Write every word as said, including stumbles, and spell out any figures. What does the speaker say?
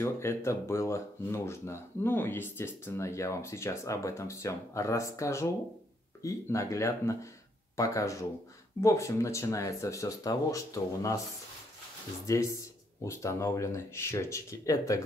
Все это было нужно? Ну, естественно, я вам сейчас об этом всем расскажу и наглядно покажу. В общем, начинается все с того, что у нас здесь установлены счетчики. Это